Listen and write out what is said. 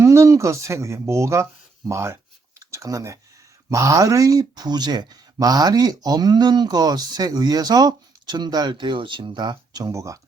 없는 것에 의해. 뭐가? 말. 자, 끝났네. 말의 부재, 말이 없는 것에 의해서 전달되어진다. 정보가.